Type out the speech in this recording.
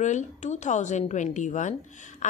2021.